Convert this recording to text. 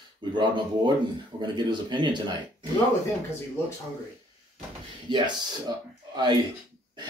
We brought him aboard and we're going to get his opinion tonight. We went with him because he looks hungry. Yes, I